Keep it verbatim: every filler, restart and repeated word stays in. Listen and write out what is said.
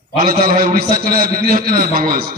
ভালো চাল হয় উড়িষ্যা চলে যায়, বিক্রি হচ্ছে না বাংলাদেশ।